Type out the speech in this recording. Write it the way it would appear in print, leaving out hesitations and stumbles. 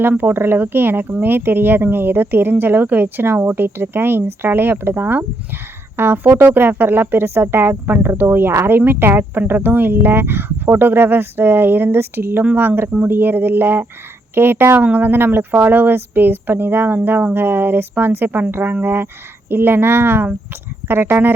போடுற அளவுக்கு எனக்குமே தெரியாதுங்க. ஏதோ தெரிஞ்ச அளவுக்கு வச்சு நான் ஓட்டிகிட்ருக்கேன். இன்ஸ்டாலே அப்படி தான். ஃபோட்டோகிராஃபர்லாம் பெருசாக டேக் பண்ணுறதோ யாரையுமே டேக் பண்ணுறதும் இல்லை. ஃபோட்டோகிராஃபர்ஸ் இருந்து ஸ்டில்லும் வாங்குறதுக்கு முடியறதில்ல. கேட்டால் அவங்க வந்து நம்மளுக்கு ஃபாலோவர்ஸ் பேஸ் பண்ணி தான் வந்து அவங்க ரெஸ்பான்ஸே பண்ணுறாங்க. இல்லைன்னா கரெக்டான.